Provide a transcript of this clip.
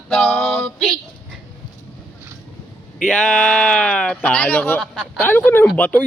Topic. Yeah! Talo ko. Talo ko na ng bato.